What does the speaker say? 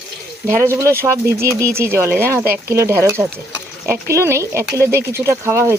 ঢ্যাঁড়সগুলো সব ভিজিয়ে দিয়েছি জলে, জানো তো। 1 কিলো ঢ্যাঁড়স আছে, 1 কিলো নেই, 1 কিলো দিয়ে কিছুটা খাওয়া হয়েছে।